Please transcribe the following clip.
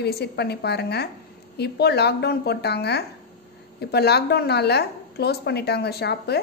Visit பண்ணி பாருங்கள். இப்போது லாக்டவுன் போட்டாங்க. இப்போ லாக்டவுனால் க்ளோஸ் பண்ணிட்டாங்க ஷாப்பு.